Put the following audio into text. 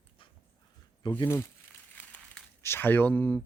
여기는 자연.